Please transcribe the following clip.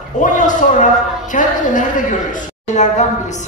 10 yıl sonra kendini nerede görüyorsun? Şeylerden birisi.